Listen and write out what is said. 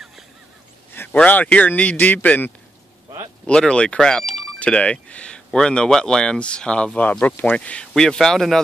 We're out here knee deep in literally crap today. We're in the wetlands of Brooke Point. We have found another.